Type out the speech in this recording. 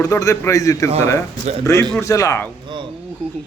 ದೊಡ್ಡ ದೊಡ್ಡದೇ ಪ್ರೈಸ್ ಇಟ್ಟಿರ್ತಾರೆ. Dry fruits ಎಲ್ಲ.